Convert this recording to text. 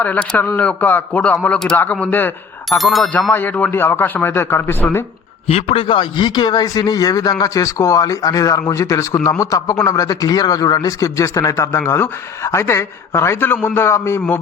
ఎలక్షన్ల యొక్క కోడ్ అమలులోకి రాకముందే అకౌంట్లో జమ అయ్యేటువంటి అవకాశం అయితే కనిపిస్తుంది. ఇప్పుడు ఇక ఈ కేవైసీని ఏ విధంగా చేసుకోవాలి అనే దాని గురించి తెలుసుకుందాము. తప్పకుండా మీరైతే క్లియర్గా చూడండి, స్కిప్ చేస్తేనైతే అర్థం కాదు. అయితే రైతులు ముందుగా మీ